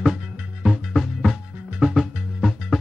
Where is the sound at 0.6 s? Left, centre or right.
Centre.